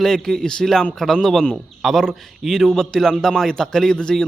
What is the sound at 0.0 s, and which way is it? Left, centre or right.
A man's voice, centre.